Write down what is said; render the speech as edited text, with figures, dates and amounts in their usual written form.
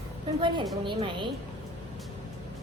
เพื่อนๆเห็นตรงนี้ไหม